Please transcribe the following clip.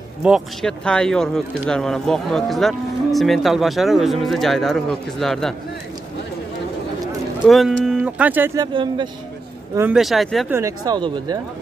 Boqishga tayyor ho'kizlar mana, boqma ho'kizlar, semental bashara o'zimizni jaydari ho'kizlardan. 10 qancha aytilyapti? 15. 15 aytilyapti, 12 savdo bo'ldi.